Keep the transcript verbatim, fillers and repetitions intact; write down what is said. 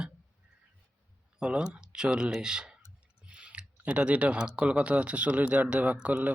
হলো চল্লিশ। এটা দিয়ে এটা ভাগ করলে কত হচ্ছে? চল্লিশ দিয়ে আট দিয়ে ভাগ করলে।